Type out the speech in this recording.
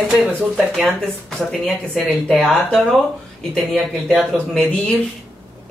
Y resulta que antes, o sea, tenía que ser el teatro y tenía que el teatro medir.